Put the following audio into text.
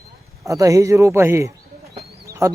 आता हे जे रोप आहे. हा.